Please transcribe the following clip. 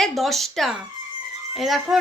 10টা। এ দেখো।